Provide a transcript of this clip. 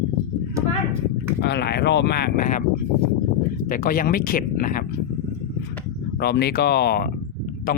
หลายรอบมากนะครับ แต่ก็ยังไม่เข็ดนะครับ รอบนี้ก็ ต้อง